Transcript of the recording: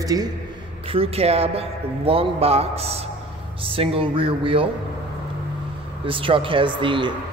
Crew cab, long box, single rear wheel. This truck has the